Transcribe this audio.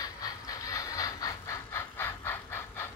(no speech)